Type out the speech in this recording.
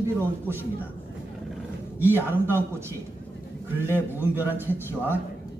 신비로운 꽃입니다. 이 아름다운 꽃이 근래 무분별한 채취와